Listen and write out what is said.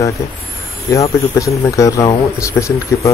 आके। यहाँ पे जो पेशेंट मैं कर रहा हूँ, इस पेशेंट के पास।